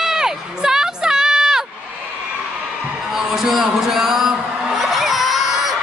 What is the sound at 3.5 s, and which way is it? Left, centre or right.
Music, centre.